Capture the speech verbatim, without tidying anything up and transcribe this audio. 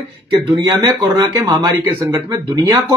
कि दुनिया में कोरोना के महामारी के संकट में दुनिया को।